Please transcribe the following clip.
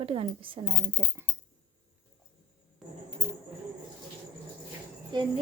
ఒకటి కనిపిస్తున్నాయి అంతే. ఏంది?